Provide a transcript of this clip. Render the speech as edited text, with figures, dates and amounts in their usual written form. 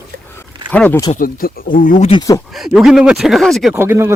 하나 놓쳤어. 어, 여기도 있어. 여기 있는 건 제가 가질게. 거기 있는 건.